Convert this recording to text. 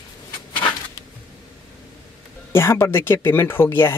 यहाँ पर देखिए पेमेंट हो गया है।